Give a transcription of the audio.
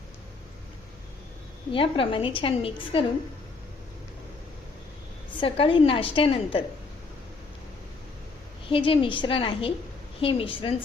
याप्रमाणे छान मिक्स करून सकाळी नाश्त्यानंतर हे जे मिश्रण आहे हे मिश्रण.